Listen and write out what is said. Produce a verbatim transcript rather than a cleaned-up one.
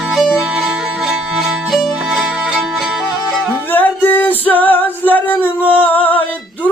Verdiğin sözlerinin oy.